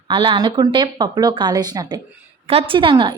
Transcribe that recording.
అలా అనుకుంటే పప్పులో కాలేసినట్టే. ఖచ్చితంగా.